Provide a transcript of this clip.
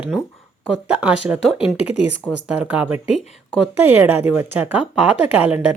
కొత్త ఆశలతో ఇంటికి తీసుకువస్తారు. కాబట్టి కొత్త ఏడాది వచ్చాక పాత క్యాలెండర్.